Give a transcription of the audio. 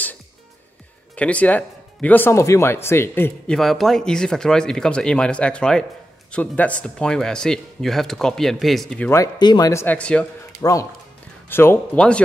Can you see that? Because some of you might say, hey, if I apply EasyFactorize, it becomes an a minus x, right? So that's the point where I say you have to copy and paste. If you write a minus x here, wrong. So once you